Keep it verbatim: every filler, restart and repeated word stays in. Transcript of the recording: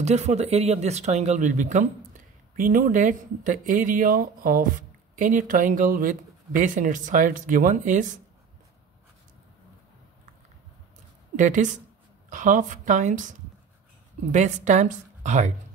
Therefore, the area of this triangle will become, we know that the area of any triangle with base and its sides given is, that is half times base times height.